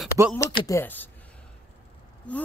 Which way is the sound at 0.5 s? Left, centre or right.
Centre.